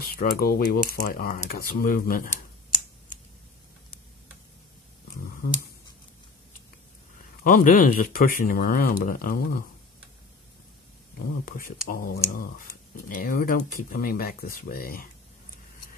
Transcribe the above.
Struggle, we will fight. All right, I got some movement. All I'm doing is just pushing him around, but I wanna push it all the way off. No, don't keep coming back this way.